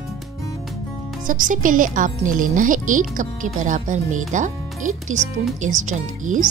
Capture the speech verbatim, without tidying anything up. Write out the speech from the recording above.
सबसे पहले आपने लेना है एक कप के बराबर मैदा, एक teaspoon instant yeast.